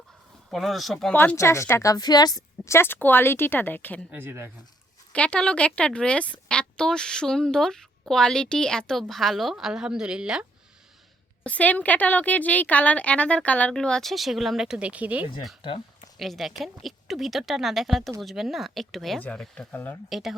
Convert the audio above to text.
1550 50 টাকা। Viewers, just কোয়ালিটিটা দেখেন। এই যে দেখেন। ক্যাটালগ একটা ড্রেস এত সুন্দর, কোয়ালিটি এত ভালো, আলহামদুলিল্লাহ। সেম ক্যাটালগের যেই কালার, অ্যানাদার কালারগুলো আছে, সেগুলো আমরা একটু দেখিয়ে দিই। এই যে একটা। এই যে দেখেন, একটু ভিতরটা না দেখালে তো বুঝবেন না। একটু ভাইয়া। এই যে আরেকটা কালার। এটা।